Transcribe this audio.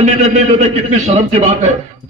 Candidate नहीं देते, कितनी शर्म की बात है।